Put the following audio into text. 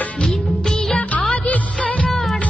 இந்திய ஆதிக்க.